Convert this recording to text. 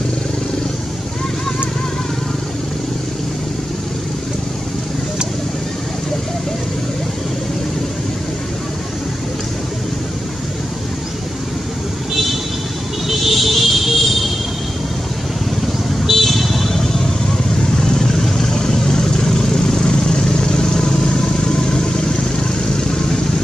(no speech)